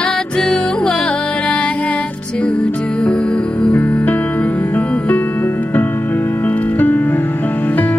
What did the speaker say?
I do what I have to do.